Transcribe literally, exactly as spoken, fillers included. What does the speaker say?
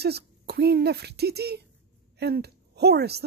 This is Queen Nefertiti and Horus.